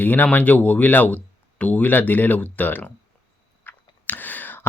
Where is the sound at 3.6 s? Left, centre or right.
Left.